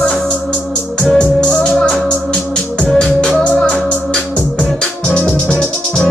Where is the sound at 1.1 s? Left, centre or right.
Centre.